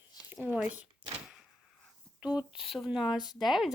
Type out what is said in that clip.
Ось. Тут в нас 9.